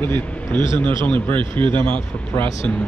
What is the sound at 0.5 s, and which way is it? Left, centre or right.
Speech, left.